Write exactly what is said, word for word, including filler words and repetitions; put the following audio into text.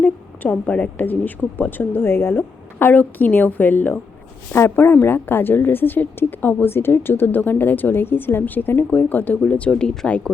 চম্পার একটা জিনিস খুব পছন্দ হয়ে গেল আর ও কিনেও ফেললো। তারপর আমরা কাজল ড্রেসেসের ঠিক অপোজিটের জুতোর দোকানটাতে চলে গিয়েছিলাম, সেখানে কোয়ের কতগুলো চটি ট্রাই।